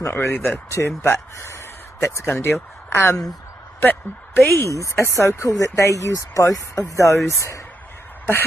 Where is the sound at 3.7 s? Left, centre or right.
Left.